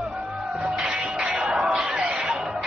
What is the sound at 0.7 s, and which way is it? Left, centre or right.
Music, centre.